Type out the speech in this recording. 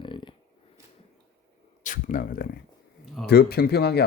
축 나가잖아요. 더 평평하게.